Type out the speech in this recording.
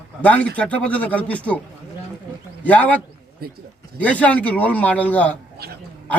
దానికి చట్టబద్ధత కల్పిస్తూ యావత్ దేశానికి రోల్ మోడల్గా.